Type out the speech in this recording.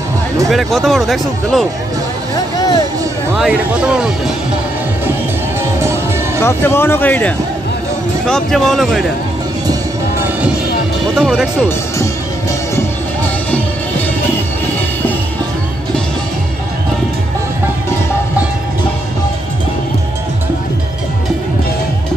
নৌকাটা কত বড় দেখছো? হ্যালো ভাই, এটা কত বড় নৌকা? সবচেয়ে বড় নৌকা এইটা, সবচেয়ে বড় নৌকা এটা। কত বড় দেখছো?